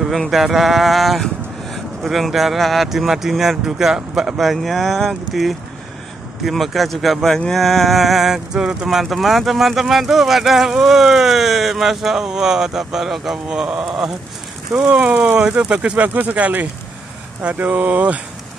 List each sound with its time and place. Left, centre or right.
0.0 s speech: centre
16.0 s speech: right